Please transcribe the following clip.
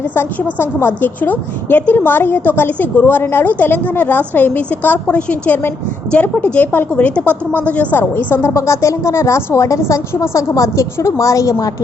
సంక్షేమ సంఘం అధ్యక్షుడు ఎత్తిరి మారయ్యతో కలిసి గురువారం నాడు తెలంగాణ రాష్ట్ర MBC corporation chairman జరపటి జయపాల్ కు వినతిపత్రం అందజేశారు. ఈ సందర్భంగా తెలంగాణ రాష్ట్ర వడ్డెర సంక్షేమ సంఘం అధ్యక్షుడు మారయ్య మాట్లాడారు.